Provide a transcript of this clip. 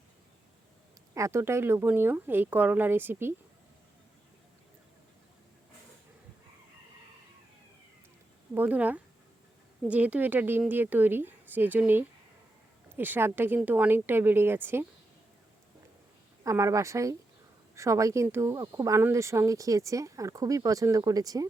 এতটাই লোভনীয় এই করলা রেসিপি। বন্ধুরা, যেহেতু এটা ডিম দিয়ে তৈরি, সেই জন্যেই এর স্বাদটা কিন্তু অনেকটাই বেড়ে গেছে। আমার বাসায় সবাই কিন্তু খুব আনন্দের সঙ্গে খেয়েছে আর খুবই পছন্দ করেছে।